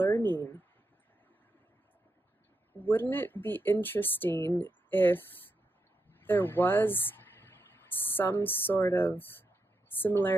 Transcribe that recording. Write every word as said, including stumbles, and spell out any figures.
Learning. Wouldn't it be interesting if there was some sort of similarity?